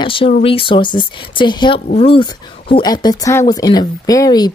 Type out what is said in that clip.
Financial resources to help Ruth, who at the time was in a very